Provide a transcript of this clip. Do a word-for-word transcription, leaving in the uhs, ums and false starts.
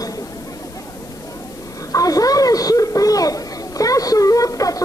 А зараз сюрприз. Ця солодка.